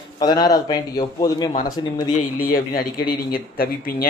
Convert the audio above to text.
16வது point, எப்போதுமே மனசு நிம்மதியே இல்லையே அப்படின்னு அடிக்கடி நீங்கள் தவிப்பீங்க.